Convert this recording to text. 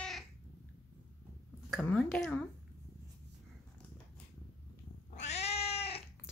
Come on down.